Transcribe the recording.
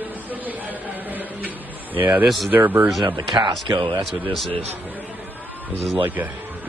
Yeah, this is their version of the Costco. That's what this is. This is like a